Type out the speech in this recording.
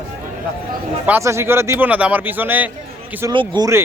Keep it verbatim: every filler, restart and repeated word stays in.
পাঁচাশি করে দিব না, আমার পিছনে কিছু লোক ঘুরে।